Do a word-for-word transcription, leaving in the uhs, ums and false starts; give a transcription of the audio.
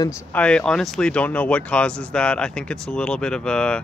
And I honestly don't know what causes that. I think it's a little bit of a